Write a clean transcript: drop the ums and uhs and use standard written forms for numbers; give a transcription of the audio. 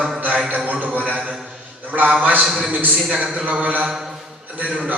ഇതായിട്ട് അങ്ങോട്ട് പോരാന്. നമ്മൾ ആമാശയത്തിൽ മിക്സിന്റെ അകത്തുള്ള പോലെ എന്തെങ്കിലും ഉണ്ടോ?